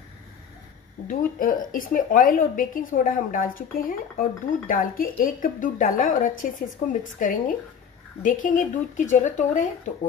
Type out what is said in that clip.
दूध इसमें ऑयल और बेकिंग सोडा हम डाल चुके हैं और दूध डाल के 1 कप दूध डाला और अच्छे से इसको मिक्स करेंगे। देखेंगे दूध की जरूरत और है तो।